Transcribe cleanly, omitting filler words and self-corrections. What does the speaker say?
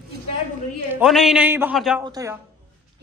ओ नहीं नहीं, बाहर जा, उत्थे जा।